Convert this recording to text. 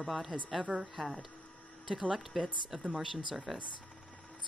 Has ever had to collect bits of the Martian surface.